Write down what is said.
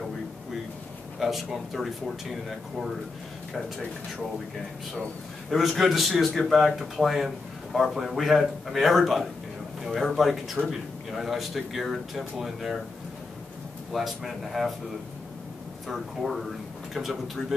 We outscored them 30-14 in that quarter to kind of take control of the game. So it was good to see us get back to playing our play. We had, I mean, everybody, everybody contributed. You know, I stick Garrett Temple in there last minute and a half of the third quarter and comes up with three big